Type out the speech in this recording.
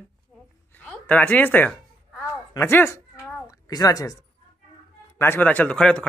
तो नाचे नहीं हस? नाचे हस? कैसे नाचे हस? नाच के बता, चल तो खड़े हो, तो खड़े।